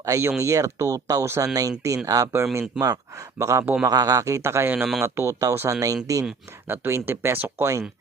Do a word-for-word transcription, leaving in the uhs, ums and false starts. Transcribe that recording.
Ay yung year two thousand nineteen upper mint mark. Baka po makakakita kayo ng mga two thousand nineteen na twenty peso coin.